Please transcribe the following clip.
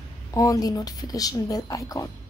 on the notification bell icon.